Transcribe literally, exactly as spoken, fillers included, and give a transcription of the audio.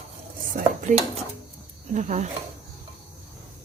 ใส่พริกนะคะ